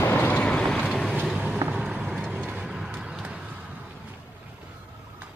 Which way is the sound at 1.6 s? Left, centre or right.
Right.